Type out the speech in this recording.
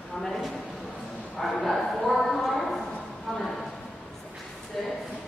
How many? All right, we got 4 cards. How many? 6.